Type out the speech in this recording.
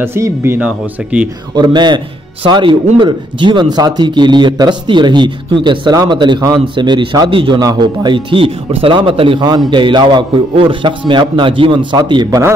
नसीब भी ना हो सकी और मैं सारी उम्र जीवन साथी के लिए तरसती रही, क्योंकि सलामत अली ख़ान से मेरी शादी जो ना हो पाई थी और सलामत अली ख़ान के अलावा कोई और शख्स मैं अपना जीवन साथी बना।